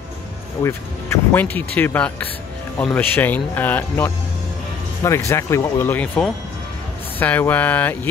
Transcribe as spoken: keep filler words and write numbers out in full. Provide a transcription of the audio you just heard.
We've twenty-two bucks on the machine. Uh, not, not exactly what we were looking for. So, uh, yeah.